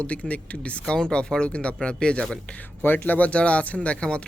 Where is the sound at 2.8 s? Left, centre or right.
Left.